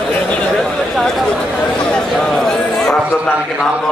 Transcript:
ప్రస్తుతానికి 4వ.